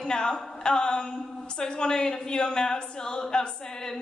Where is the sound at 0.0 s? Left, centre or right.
Centre.